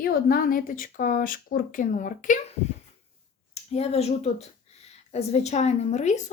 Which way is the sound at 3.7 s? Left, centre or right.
Left.